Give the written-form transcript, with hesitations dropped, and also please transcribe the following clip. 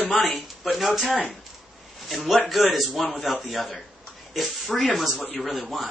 Money, but no time. And what good is one without the other? If freedom is what you really want,